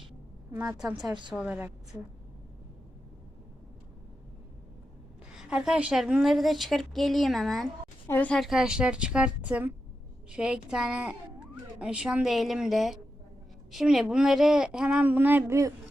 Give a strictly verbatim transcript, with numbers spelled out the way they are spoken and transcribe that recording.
Ama tam tersi olaraktı. Arkadaşlar bunları da çıkarıp geleyim hemen. Evet arkadaşlar, çıkarttım. Şöyle iki tane şu anda elimde. Şimdi bunları hemen buna bir